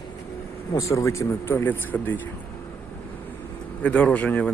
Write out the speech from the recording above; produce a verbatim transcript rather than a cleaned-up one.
Мусор викинуть, в туалет сходить. Відгорожені.